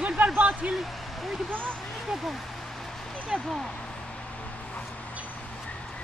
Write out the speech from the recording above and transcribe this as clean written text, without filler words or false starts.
What about a ball, Teely? Give me the ball. Give me that ball. Give me that ball.